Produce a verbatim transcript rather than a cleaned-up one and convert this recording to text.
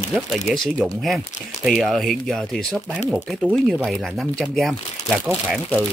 Rất là dễ sử dụng ha. Thì uh, hiện giờ thì shop bán một cái túi như vậy là năm trăm gam, là có khoảng từ.